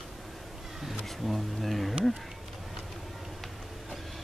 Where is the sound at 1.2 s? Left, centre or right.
Centre.